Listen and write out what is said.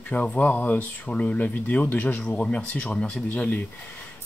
Pu avoir sur la vidéo. Déjà, je vous remercie, je remercie déjà les